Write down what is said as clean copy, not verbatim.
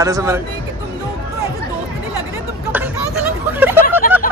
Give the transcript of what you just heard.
से मेरा कि तुम लोग तो ऐसे दोस्त नहीं लग रहे, तुम कपल कहाँ से लगोगे?